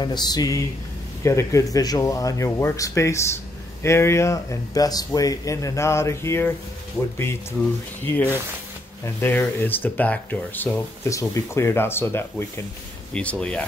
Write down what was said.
To see, get a good visual on your workspace area, and best way in and out of here would be through here, and there is the back door. So this will be cleared out so that we can easily access.